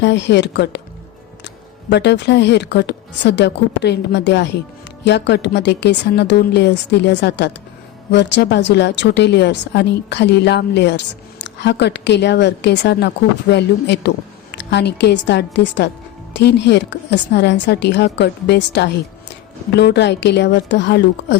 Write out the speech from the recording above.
Haircut. Butterfly haircut सध्या खूप ट्रेंडमध्ये आहे. या कटमध्ये केसांना दोन लेयर्स दिल्या जातात. वरच्या बाजूला छोटे लेयर्स आणि खाली लांब लेयर्स. हा कट केल्यावर केसांना खूप व्हॉल्यूम येतो आणि केस दाट दिसतात. थिन हेअर असणाऱ्यांसाठी हा कट बेस्ट आहे. ब्लो ड्राय केल्यावर तर हा लुक.